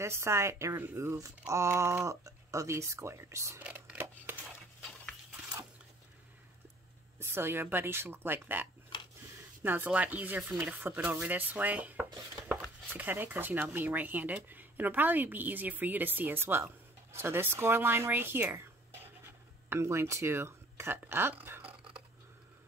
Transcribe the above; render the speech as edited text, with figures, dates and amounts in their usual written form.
This side and remove all of these squares. So your buddy should look like that. Now it's a lot easier for me to flip it over this way to cut it because, you know, being right-handed. It'll probably be easier for you to see as well. So this score line right here, I'm going to cut up.